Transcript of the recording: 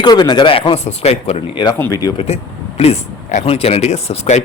করবেন না যারা এখনও সাবস্ক্রাইব করেনি, এরকম ভিডিও পেতে প্লিজ এখনই চ্যানেলটিকে সাবস্ক্রাইব।